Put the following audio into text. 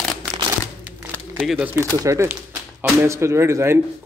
ठीक है, 10 पीस का सेट है। अब मैं इसका जो है डिज़ाइन।